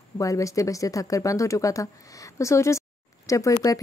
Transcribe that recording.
Mobile बजते बजते थक कर बंद हो चुका था। वो सोचो जब वो एक बार।